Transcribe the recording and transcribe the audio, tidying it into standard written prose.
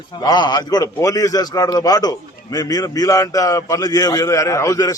అది కూడా పోలీస్ ఎస్కార్ట్తో పాటు మేము మీలాంటి పనులు చేయము. ఏదో హౌస్ అరెస్ట్.